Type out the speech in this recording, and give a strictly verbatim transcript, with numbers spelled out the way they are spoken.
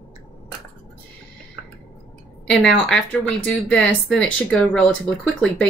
And now after we do this, then it should go relatively quickly.